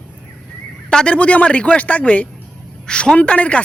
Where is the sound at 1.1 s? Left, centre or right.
Left.